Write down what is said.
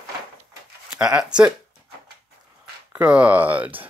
That's it. Good.